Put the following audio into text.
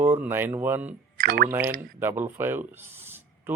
912955.